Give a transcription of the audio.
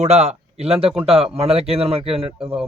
కూడా ఇల్లంతకుంట మండల కేంద్రం.